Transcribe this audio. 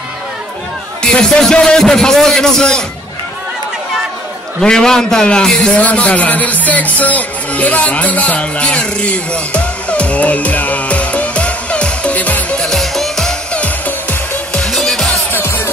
Estos jóvenes, por favor, que no se... Levántala, levántala. Del sexo, levántala, bien arriba. Hola. Levántala. No me basta con